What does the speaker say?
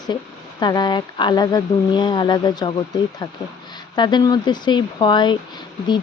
তারা এক আলাদা দুনিয়ায়, আলাদা জগতেই থাকে। তাদের মধ্যে সেই ভয়।